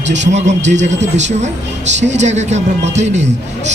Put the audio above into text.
যে সমাগম যে জায়গাতে বেশি হয় সেই জায়গাকে আমরা মাথায় নিয়ে।